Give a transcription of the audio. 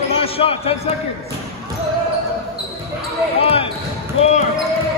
Last shot, 10 seconds. 5, 4.